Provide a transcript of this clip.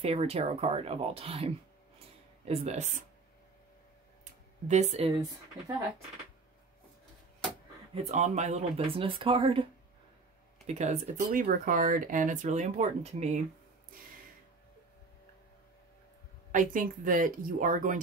Favorite tarot card of all time is this. This is, in fact, it's on my little business card because it's a Libra card and it's really important to me. I think that you are going